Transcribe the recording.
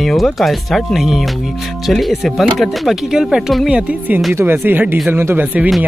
होगा, car start नहीं होगी। चलिए इसे बंद करते हैं। बाकी केवल पेट्रोल में ही आती है, सीएनजी तो वैसे ही है, डीजल में तो वैसे भी नहीं।